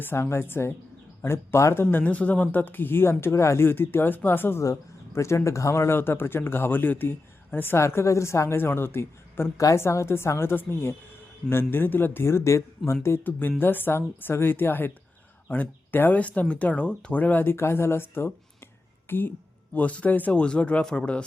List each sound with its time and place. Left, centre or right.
0.0 s speech: left
3.7 s speech: left
4.6 s speech: left
7.8 s speech: left
9.6 s a woman's voice: left
9.8 s speech: left
19.7 s speech: left